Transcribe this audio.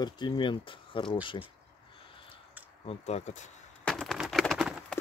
Ассортимент хороший. Вот так вот.